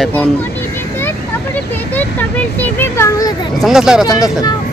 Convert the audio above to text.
এখন সানগ্লাস লাগা, সানগ্লাস লাগা।